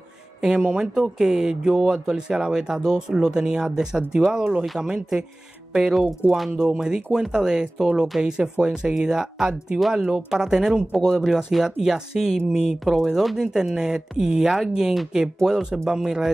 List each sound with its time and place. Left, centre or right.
0.4 s speech: centre
12.8 s speech: centre
13.4 s speech: centre